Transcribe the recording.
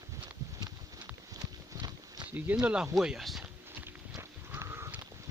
Siguiendo las huellas.